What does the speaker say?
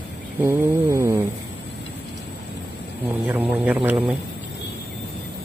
Munyer-munyer meleme.